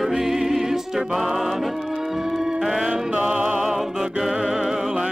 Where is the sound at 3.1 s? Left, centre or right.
Right.